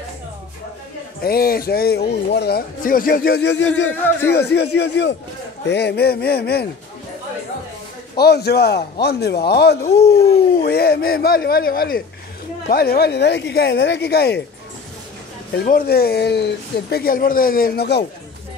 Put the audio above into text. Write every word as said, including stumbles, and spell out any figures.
Eso ahí, uy, guarda. Sigo, sigo, sigo, sigo, sigo, sigo, sigo, sigo, sigo, sigo. Bien, bien, bien, bien. once va, ¿dónde va? ¿Dónde? Uh, bien, bien, vale, vale, vale. Vale, vale, dale que cae, dale que cae. El borde, el, el peque al borde del knockout.